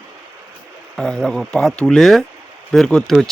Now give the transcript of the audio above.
হ্যাঁ দেখো পা তুলে বের করতে হচ্ছে।